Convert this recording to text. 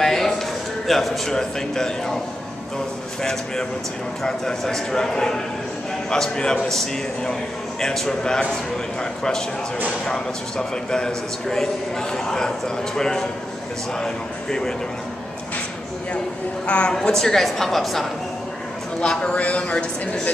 Yeah, for sure. I think that, you know, the fans being able to, you know, contact us directly, us being able to see and, you know, answer them back through like questions or comments or stuff like that is great. And I think that Twitter is you know, a great way of doing that. Yeah. What's your guys' pump-up song? In the locker room or just individually?